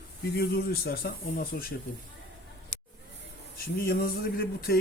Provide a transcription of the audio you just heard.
Video durdu istersen ondan sonra şey yapalım. Şimdi yanınızda da bir de bu T.